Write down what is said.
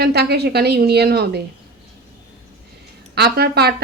থাকে সেখানে ইউনিয়ন হবে। আপনার পার্টনার।